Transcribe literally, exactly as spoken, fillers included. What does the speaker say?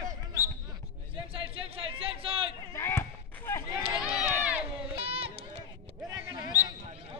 Same side, same side, same side.